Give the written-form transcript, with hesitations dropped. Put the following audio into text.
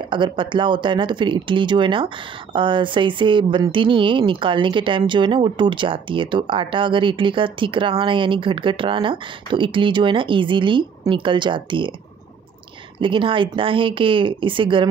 अगर पतला होता है ना तो फिर इडली जो है ना सही से बनती नहीं है, निकालने के टाइम जो है ना वो टूट जाती है। तो आटा अगर इडली का थिक रहा ना, यानी घट-घट रहा ना, तो इडली जो है ना ईजीली निकल जाती है। लेकिन हाँ इतना है कि इसे गर्म